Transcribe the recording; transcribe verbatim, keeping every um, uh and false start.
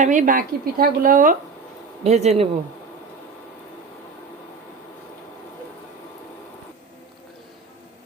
আমি বাকি পিঠাগুলোও ভেজে নেব।